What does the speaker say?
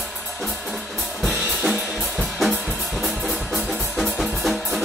(no speech)